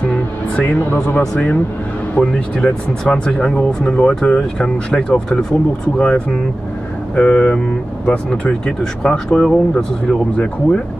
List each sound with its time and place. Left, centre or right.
0.1 s speech: centre